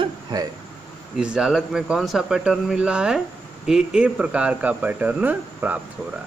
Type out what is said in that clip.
है। इस जालक में कौन सा पैटर्न मिल रहा है? ए प्रकार का पैटर्न प्राप्त हो रहा है।